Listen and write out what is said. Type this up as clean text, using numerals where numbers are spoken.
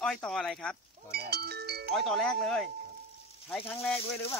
อ้อยตออะไรครับ ตอนแรก อ้อยตอแรกเลย ใช้ครั้งแรกด้วยหรือเปล่า?